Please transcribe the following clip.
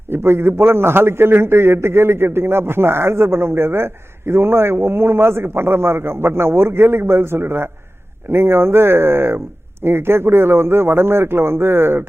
இப்போ இது போல் 4 கேள்வின்ட்டு 8 கேள்வி கேட்டிங்கன்னா அப்புறம் நான் ஆன்சர் பண்ண முடியாது. இது இன்னும் 3 மாதத்துக்கு பண்ணுற மாதிரி இருக்கும். பட் நான் ஒரு கேள்விக்கு பதில் சொல்லிடுறேன். நீங்கள் வந்து நீங்கள் கேட்கக்கூடியதில் வந்து வடமேற்கில் வந்து.